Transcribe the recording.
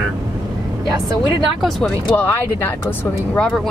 Yeah, so we did not go swimming. Well, I did not go swimming. Robert